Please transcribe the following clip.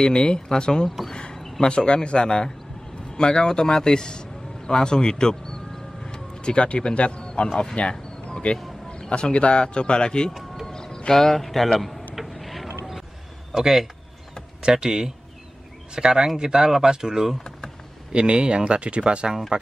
Ini langsung masukkan ke sana, maka otomatis langsung hidup jika dipencet on off-nya. Oke, langsung kita coba lagi ke dalam. Oke, jadi sekarang kita lepas dulu ini yang tadi dipasang pakai.